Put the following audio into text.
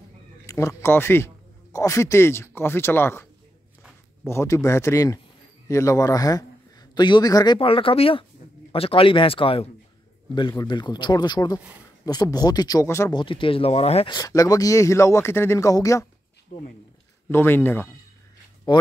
और काफ़ी काफ़ी तेज, काफ़ी चालाक, बहुत ही बेहतरीन ये लवारा है। तो यो भी घर का ही पाल रखा भैया? अच्छा, काली भैंस का आयो। बिल्कुल बिल्कुल, छोड़ दो छोड़ दो दोस्तों, बहुत ही चौकस और बहुत ही तेज लवारा है। लगभग ये हिला हुआ कितने दिन का हो गया? 2 महीने। 2 महीने का। और।